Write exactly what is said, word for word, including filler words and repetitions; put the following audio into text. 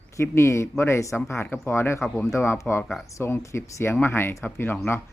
คลิปนี้บ่ได้สัมผัสกับพอเด้อครับผมแต่ว่าพอก็ส่งคลิปเสียงมาให้ครับพี่น้องเนาะ